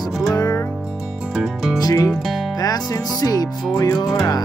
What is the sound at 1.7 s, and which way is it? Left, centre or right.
Music, left.